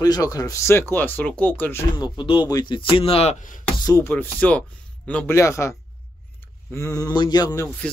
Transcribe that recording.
Приїжджав, каже, все клас, сороковка Джинма подобається, ціна супер, все. Но бляха, я не.